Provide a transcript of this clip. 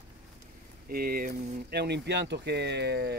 È un impianto che